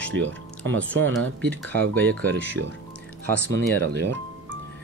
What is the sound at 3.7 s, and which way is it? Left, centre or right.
Speech, right.